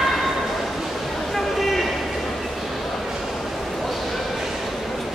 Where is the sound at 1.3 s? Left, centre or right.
Centre.